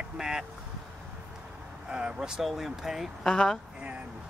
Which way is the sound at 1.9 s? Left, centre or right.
Centre.